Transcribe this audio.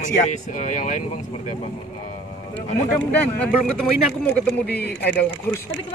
Ya. Yang lain Bang seperti apa? Mudah-mudahan belum ketemu ini, aku mau ketemu di Idol, aku harus.